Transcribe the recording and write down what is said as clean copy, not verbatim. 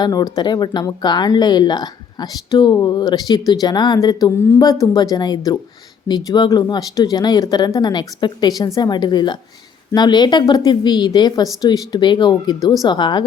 ನೋಡ್ತಾರೆ, ಬಟ್ ನಮಗೆ ಕಾಣಲೇ ಇಲ್ಲ, ಅಷ್ಟು ರಶ್ ಇತ್ತು. ಜನ ಅಂದರೆ ತುಂಬ ತುಂಬ ಜನ ಇದ್ದರು. ನಿಜವಾಗ್ಲೂ ಅಷ್ಟು ಜನ ಇರ್ತಾರೆ ಅಂತ ನಾನು ಎಕ್ಸ್ಪೆಕ್ಟೇಷನ್ಸೇ ಮಾಡಿರಲಿಲ್ಲ. ನಾವು ಲೇಟಾಗಿ ಬರ್ತಿದ್ವಿ, ಇದೇ ಫಸ್ಟು ಇಷ್ಟು ಬೇಗ ಹೋಗಿದ್ದು. ಸೊ ಹಾಗಾಗಿ.